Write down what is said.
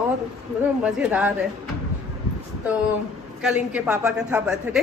बहुत मतलब मज़ेदार है। तो कल इनके पापा का था बर्थडे।